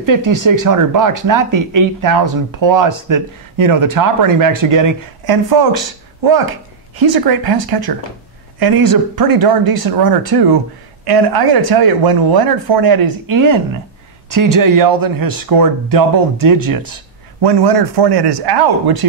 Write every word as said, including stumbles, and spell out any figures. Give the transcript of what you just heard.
fifty-six hundred bucks, not the eight thousand plus that, you know, the top running backs are getting. And folks, look, he's a great pass catcher, and he's a pretty darn decent runner too. And I gotta tell you, when Leonard Fournette is in, T J Yeldon has scored double digits. When Leonard Fournette is out, which he